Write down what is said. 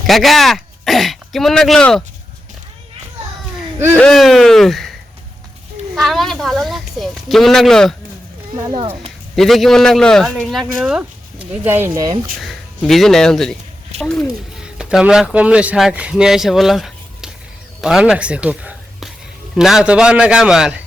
কাকা কেমন লাগলো? তার মানে ভালো লাগছে। কেমন লাগলো? ভালো। দিদি কেমন লাগলো? ভালোই লাগলো, ভিজাইলে। ভিজে নাই অন্তরি। তো আমরা কমলে শাক নিয়ে এসে বললাম, ভালো লাগছে খুব। না তো ভালো না আমার।